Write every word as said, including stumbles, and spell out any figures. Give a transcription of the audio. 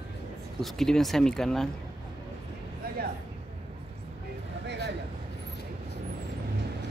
Suscríbanse a mi canal.